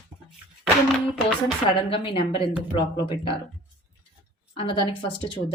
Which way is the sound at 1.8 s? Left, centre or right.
Centre.